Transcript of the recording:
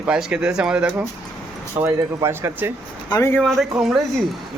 পায়েস খেতে এসেছে আমাদের, দেখো সবাই দেখো পায়েস খাচ্ছে। আমি কি মাথায় কমড়েছি?